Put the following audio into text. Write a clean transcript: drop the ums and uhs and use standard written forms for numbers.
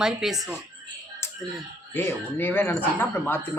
மாதிரி பேசுவோம். ஏய், உன்னையவே நினச்சிங்கன்னா அப்புறம் மாற்றி.